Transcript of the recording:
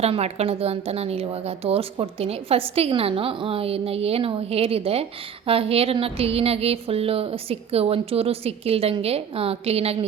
ಮಾಡ್ಕೊಳೋದು ಅಂತ ನಾನು ಇವಾಗ ತೋರಿಸ್ಕೊಡ್ತೀನಿ. ಫಸ್ಟಿಗೆ ನಾನು ಇನ್ನು ಏನು ಹೇರಿದೆ, ಆ ಹೇರನ್ನು ಕ್ಲೀನಾಗಿ ಫುಲ್ಲು ಒಂಚೂರು ಸಿಕ್ಕಿಲ್ದಂಗೆ ಕ್ಲೀನಾಗಿ.